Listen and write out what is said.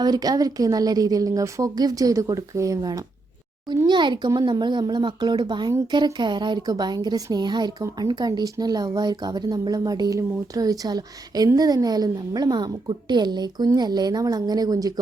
അവർക്ക് നല്ല രീതിയിൽ നിങ്ങൾ ഫൊർഗിവ് ചെയ്ത് കൊടുക്കുകയും വേണം. കുഞ്ഞായിരിക്കുമ്പോൾ നമ്മൾ നമ്മളെ മക്കളോട് ഭയങ്കര കെയറായിരിക്കും, ഭയങ്കര സ്നേഹമായിരിക്കും, അൺകണ്ടീഷണൽ ലവായിരിക്കും. അവർ നമ്മളെ മടിയിൽ മൂത്രം ഒഴിച്ചാലോ എന്ത് തന്നെയായാലും നമ്മൾ കുട്ടിയല്ലേ, കുഞ്ഞല്ലേ, നമ്മളങ്ങനെ കൊഞ്ചിക്കും.